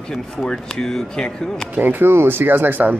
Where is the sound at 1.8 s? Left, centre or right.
Right.